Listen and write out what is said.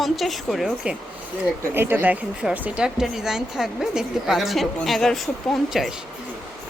50 করে, ওকে। এটা দেখেন শর্টস, এটা একটা ডিজাইন থাকবে, দেখতে পাচ্ছেন 1150।